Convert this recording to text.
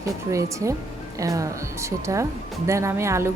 রয়েছে সেটা। দেন আমি আলু।